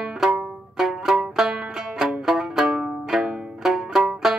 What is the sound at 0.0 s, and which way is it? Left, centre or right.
Music, centre.